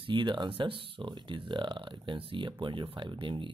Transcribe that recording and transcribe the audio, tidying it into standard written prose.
See the answers. So it is you can see a 0.05 giving.